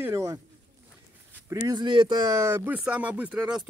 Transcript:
Дерево. Привезли это самое быстро растущее.